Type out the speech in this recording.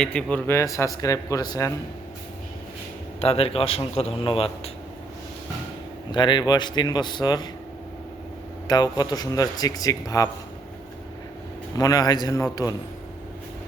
ইতিপূর্বে সাবস্ক্রাইব করেছেন তাদেরকে অসংখ্য ধন্যবাদ। গাড়ির বয়স 3 বছর, তাও কত সুন্দর চিকচিক ভাব, মনে হয় যে নতুন।